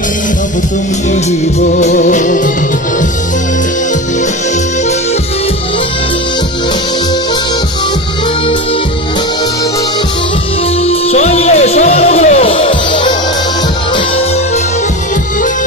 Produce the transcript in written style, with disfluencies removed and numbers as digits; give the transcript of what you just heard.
अब तुम ही हो। সবাই মিলে সবার।